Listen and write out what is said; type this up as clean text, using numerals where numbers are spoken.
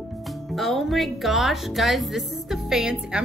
Oh my gosh, guys, this is the fancy.